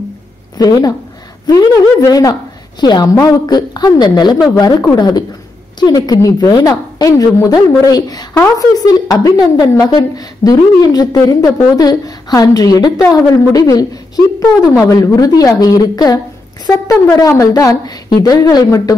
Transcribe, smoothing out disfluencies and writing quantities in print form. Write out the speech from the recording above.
வேணாம், வேணவே வேணாம். என் அம்மாவுக்கு அந்த நிலைமை வரக்கூடாது. எனக்கு நீ வேணாம் என்று முதல் முறை ஆபீஸில் அபிநந்தன் மகன் துருவ் என்று தெரிந்த போது அன்று எடுத்த அவள் முடிவில் இப்போதும் அவள் உறுதியாக இருக்க சத்தம் வராமல் தான் இதழ்களை மட்டும்.